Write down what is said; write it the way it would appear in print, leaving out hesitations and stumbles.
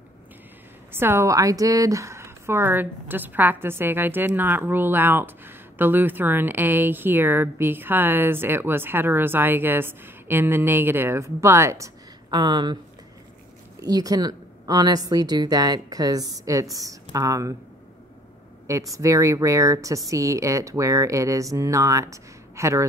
So I did, for just practice sake, I did not rule out the Lutheran A here because it was heterozygous in the negative, but you can honestly do that because it's very rare to see it where it is not heterozygous.